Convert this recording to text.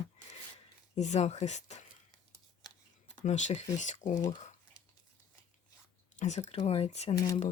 І захист наших військових. Закривається небо.